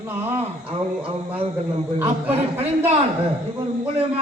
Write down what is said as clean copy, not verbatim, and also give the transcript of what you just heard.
அவன் பாதத்தில் நம்ம போய் அப்படி பணிந்தால் இவர் மூலியமாக.